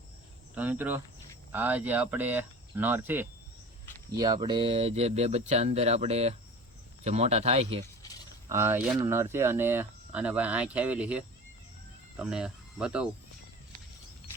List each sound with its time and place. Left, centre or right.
0.5 s speech: centre
8.0 s a sound: centre
8.4 s speech: centre
12.2 s speech: centre